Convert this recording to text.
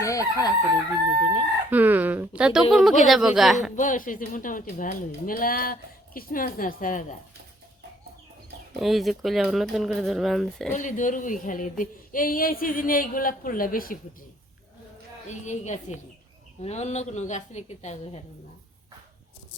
খাড়া করে দিলি তাই না? তা তো উপরমুখী যাবো গা। বয়স হয়েছে মোটামুটি ভালোই, মেলা কৃষ্ণ সারারা। এই যে কলি আবার নতুন করে ধরবে আনছে। কলি ধরবই খালি। এই এই সিজনে এই গোলাপ ফুলটা বেশি ফুটে এই এই গাছেরই, মানে অন্য কোনো গাছ নাকি তা না।